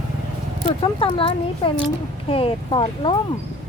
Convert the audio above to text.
จุดส้มตำร้านนี้เป็นเขตปลอดร่ม